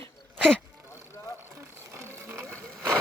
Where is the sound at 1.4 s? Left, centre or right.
Right.